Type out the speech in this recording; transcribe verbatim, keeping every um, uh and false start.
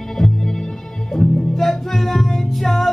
They put angels.